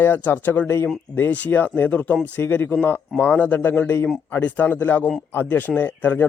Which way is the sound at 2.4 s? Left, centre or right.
Left.